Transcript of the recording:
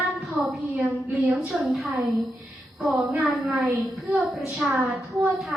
านพอเพียงเลี้ยงชนไทย ก่องานใหม่เพื่อประชาทั่วไทย